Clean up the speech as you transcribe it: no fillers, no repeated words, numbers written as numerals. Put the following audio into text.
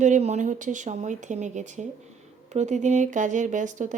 ধরে মনে হচ্ছে সময় থেমে গেছে। প্রতিদিনের কাজের ব্যস্ততা।